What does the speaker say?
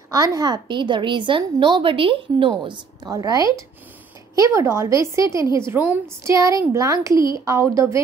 Unhappy, the reason nobody knows. Alright. He would always sit in his room staring blankly out the